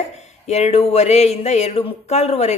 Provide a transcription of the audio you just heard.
2.5ರಿಂದ 2.75ರವರೆಗೆ.